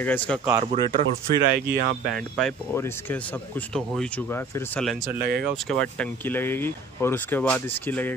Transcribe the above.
इसका कार्बोरेटर और फिर आएगी यहाँ बैंड पाइप और इसके सब कुछ तो हो ही चुका है। फिर साइलेंसर लगेगा, उसके बाद टंकी लगेगी और उसके बाद इसकी लगेगा।